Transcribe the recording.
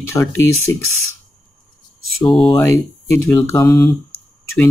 36. So it will come.